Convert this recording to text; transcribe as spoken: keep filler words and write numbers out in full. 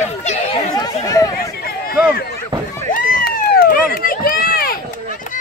Hit him again!